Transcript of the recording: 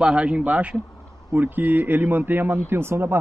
Barragem baixa, porque ele mantém a manutenção da barragem.